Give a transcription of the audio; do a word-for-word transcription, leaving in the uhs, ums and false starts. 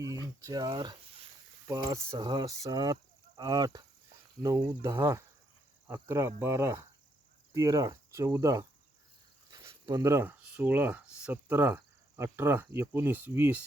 तीन, चार, पाच, सहा, सात, आठ, नऊ, दहा, अकरा, बारा, तेरा, चौदा, पंधरा, सोळा, सतरा, अठरा, एकोणीस, वीस.